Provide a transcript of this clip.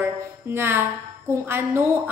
Nga kung ano.